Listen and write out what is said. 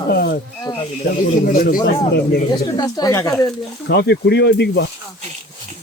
ಎಷ್ಟು ಕಷ್ಟ ಇರ್ತದೆ ಅಲ್ಲಿ ಅಂತ. ಕಾಫಿ ಕುಡಿಯೋದಿಗೆ ಬಾ.